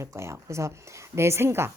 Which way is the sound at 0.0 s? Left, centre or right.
Right.